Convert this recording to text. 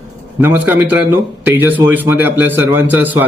नमस्कार मित्रांनो, तेजस व्हॉइसमध्ये आपल्या सर्वांचं स्वागत.